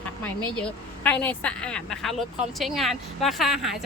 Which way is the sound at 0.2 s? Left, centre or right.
Centre.